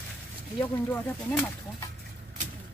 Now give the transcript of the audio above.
Yog kuv ncua rau pem nej mam thuav.